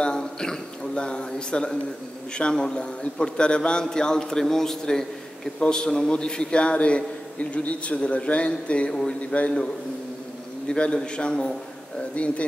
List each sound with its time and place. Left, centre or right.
0.0 s a man's voice: centre
10.7 s a man's voice: centre